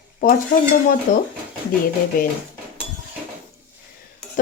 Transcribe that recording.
পছন্দ মতো দিয়ে দেবেন।